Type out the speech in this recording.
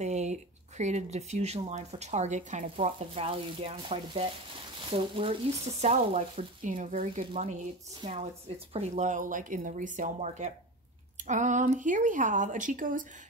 They created a diffusion line for Target, kind of brought the value down quite a bit. So where it used to sell like for, you know, very good money, it's now it's pretty low, like in the resale market. Here we have a Chico's.